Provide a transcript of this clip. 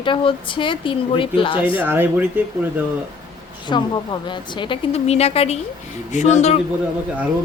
এটা হচ্ছে 3 ভরি প্লাস। কেউ চাইলে 2.5 ভরিতে করে দেওয়া সম্ভব হবে। আচ্ছা, এটা কিন্তু মিনাকারি সুন্দর। যদি বলে আমাকে আরো।